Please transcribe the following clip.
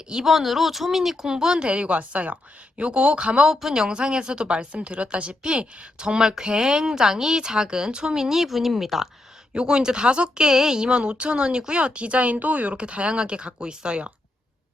2번으로 초미니 콩분 데리고 왔어요. 요거 가마오픈 영상에서도 말씀드렸다시피 정말 굉장히 작은 초미니 분입니다. 요거 이제 5개에 25,000원이고요. 디자인도 이렇게 다양하게 갖고 있어요.